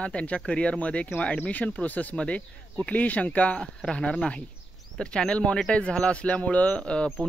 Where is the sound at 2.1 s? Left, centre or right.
Left.